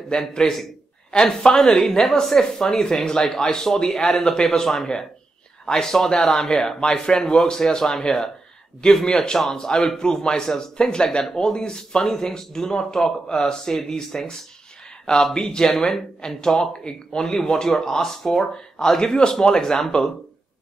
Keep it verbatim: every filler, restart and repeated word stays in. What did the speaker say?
Than praising. And finally, never say funny things like, I saw the ad in the paper, so I'm here. I saw that, I'm here. My friend works here, so I'm here. Give me a chance, I will prove myself. Things like that. All these funny things, do not talk, uh, say these things. Uh, be genuine and talk only what you're asked for. I'll give you a small example.